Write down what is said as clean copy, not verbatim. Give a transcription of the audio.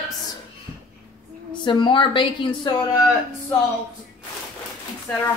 Some more baking soda, salt, etc.